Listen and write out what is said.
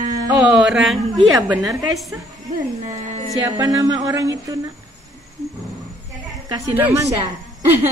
Orang. Iya benar, Kaisa. Benar. Siapa nama orang itu, Nak? Kasih nama nggak?